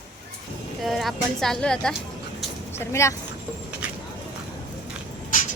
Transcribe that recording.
तर आपण चाललो आता. शर्मिला.